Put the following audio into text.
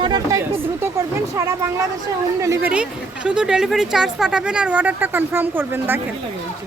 অর্ডারটা একটু দ্রুত করবেন, সারা বাংলাদেশে হোম ডেলিভারি, শুধু ডেলিভারি চার্জ পাঠাবেন আর অর্ডারটা কনফার্ম করবেন। দেখেন।